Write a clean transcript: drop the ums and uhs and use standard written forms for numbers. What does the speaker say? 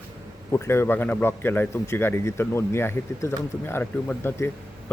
कुठल्या विभागानं ब्लॉक केला आहे, तुमची गाडी जिथं नोंदणी आहे तिथं जाऊन तुम्ही RTOमधनं ते.